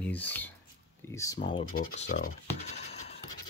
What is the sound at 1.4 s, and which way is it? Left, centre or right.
Speech, left.